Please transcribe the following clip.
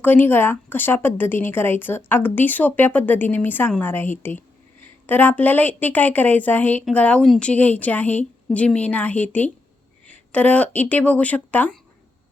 चौकोनी गळा कशा पद्धतीने करायचं अगदी सोप्या पद्धतीने मी सांगणार आहे ते. तर आपल्याला ते काय करायचं आहे, गळा उंची घ्यायची आहे जी मेन आहे ती. तर इथे बघू शकता.